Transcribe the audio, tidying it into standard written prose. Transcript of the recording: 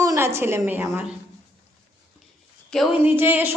না ছেলে মেয়ে আমার, কেউই নিজে।